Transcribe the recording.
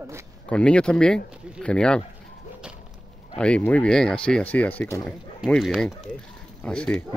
¿Con niños también? Genial. Ahí, muy bien, así, así, así con él. Muy bien. Así.